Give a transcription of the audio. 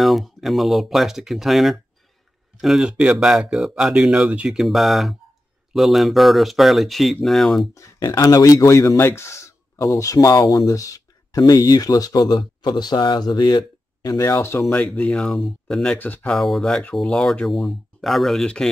In my little plastic container, and it'll just be a backup. I do know that you can buy little inverters fairly cheap now, and I know Eagle even makes a little small one that's to me useless for the size of it. And they also make the NexusPower, the actual larger one. I really just can't